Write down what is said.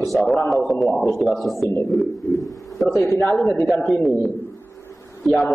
Besar, orang tahu semua peristiwa Siffin itu. Terus Sayyidina Ali ngendikan gini, ya.